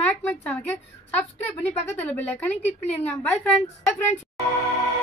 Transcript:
Make make சேனலுக்கு subscribe பண்ணி பக்கத்தில் பெல் ஐக்கானை கிளிக் பண்ணிருங்க. Bye friends. Bye friends.